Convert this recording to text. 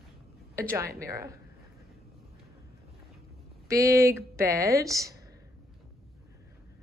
A giant mirror. Big bed.